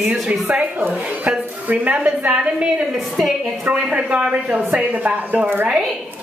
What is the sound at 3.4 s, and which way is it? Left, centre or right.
Speech, right.